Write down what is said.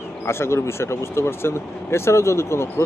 আশা করি বিষয়টা বুঝতে পারছেন। এছাড়াও যদি কোনো